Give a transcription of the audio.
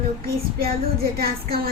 Crispy আলু, যেটা আজকে।